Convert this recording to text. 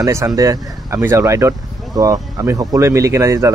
মানে ছানডে আমি যাওঁ ৰাইডত। তো আমি সকলোৱে মিলি কিনে আজি এটা।